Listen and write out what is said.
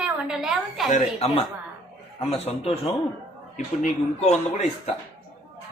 ఉండలేము. సరే అమ్మ, అమ్మ సంతోషం. ఇప్పుడు నీకు ఇంకో 100 కూడా ఇస్తా.